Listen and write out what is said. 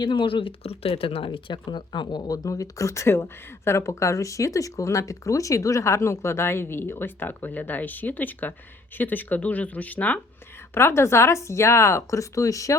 Не можу відкрутити навіть, як вона. А, о, одну відкрутила. Зараз покажу щіточку. Вона підкручує і дуже гарно укладає вії. Ось так виглядає щіточка. Щіточка дуже зручна. Правда, зараз я користуюся ще